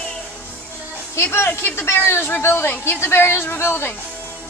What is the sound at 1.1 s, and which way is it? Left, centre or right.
A woman's voice, left.